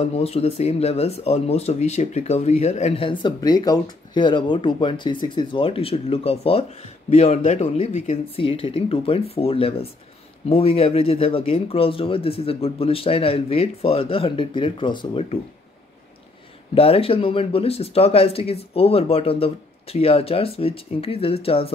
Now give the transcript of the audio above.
Almost to the same levels, almost a V-shaped recovery here, and hence a breakout here about 2.36 is what you should look out for. Beyond that only we can see it hitting 2.4 levels. Moving averages have again crossed over. This is a good bullish sign. I will wait for the 100 period crossover too. Directional movement bullish. Stochastic is overbought on the 3-hour charts, which increases the chance